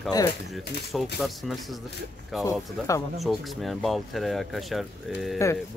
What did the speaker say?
Kahvaltı ücretimiz. Soğuklar sınırsızdır kahvaltıda. Tamam. Soğuk kısmı yani bal, tereyağı, kaşar, bu